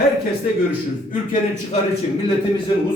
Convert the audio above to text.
Herkesle görüşürüz. Ülkenin çıkarı için, milletimizin